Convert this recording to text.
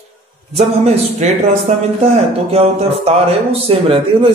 जब हमें स्ट्रेट रास्ता मिलता है तो क्या होता है, रफ्तार है वो सेम रहती है, मतलब।